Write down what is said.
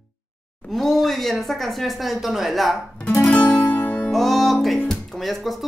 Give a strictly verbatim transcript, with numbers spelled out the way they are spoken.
Muy bien, esta canción está en el tono de la. Ok, como ya es costumbre.